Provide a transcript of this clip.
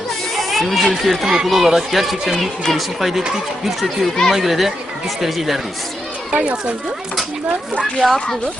Sivrice İlköğretim Okulu olarak gerçekten büyük bir gelişim kaydettik. Birçok köy okuluna göre de müthiş derece ilerideyiz. Yapıldı. Ziya Akbulut.